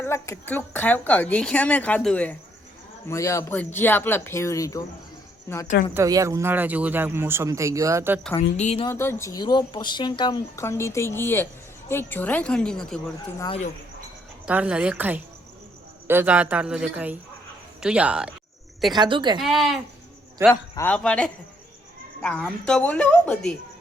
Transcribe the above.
એટલે કેટલું ખાયું કે હજી ક્યાં મેં ખાધું હે. મજા, ભજીયા આપણા ફેવરિટ હો. નટણ તો યાર ઉનાળા જેવો જ આ મોસમ થઈ ગયો. આ તો ઠંડીનો તો 0% આમ ઠંડી થઈ ગઈ હે. એક જરાય ઠંડી નથી પડતી. ના જો તારલા દેખાય, એ તો આ તારલા દેખાય. જો યાર, તે ખાધું કે? જો હા પાડે, આમ તો બોલે હો બધી.